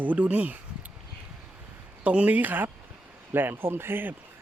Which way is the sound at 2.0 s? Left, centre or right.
Right.